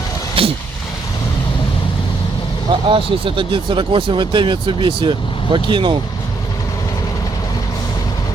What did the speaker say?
АА 6148 ВТ Mitsubishi покинул.